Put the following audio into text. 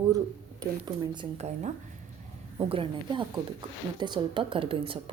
3 ಕೆಂಪು ಮೆಣಸಿನ್ಕಾಯಿನ ಒಗ್ಗರಣೆಗೆ ಹಾಕ್ಕೋಬೇಕು. ಮತ್ತು ಸ್ವಲ್ಪ ಕರ್ಬೇವಿನ ಸೊಪ್ಪು.